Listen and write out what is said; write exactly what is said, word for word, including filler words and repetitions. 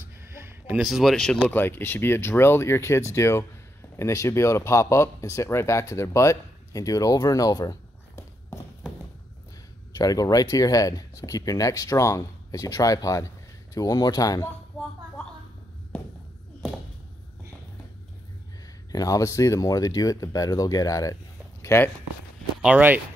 And this is what it should look like. It should be a drill that your kids do, and they should be able to pop up and sit right back to their butt and do it over and over. Try to go right to your head. So keep your neck strong as you tripod. Do it one more time. And obviously, the more they do it, the better they'll get at it. Okay? All right.